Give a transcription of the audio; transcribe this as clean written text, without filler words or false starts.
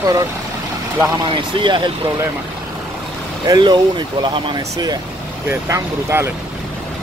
Pero las amanecidas es el problema. Es lo único, las amanecidas, que están brutales.